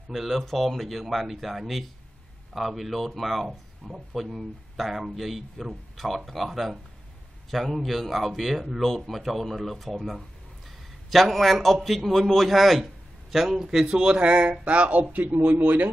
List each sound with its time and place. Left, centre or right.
0.1 s a man's voice: centre; by 15.9 s right